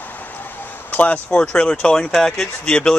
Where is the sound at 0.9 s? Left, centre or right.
Left.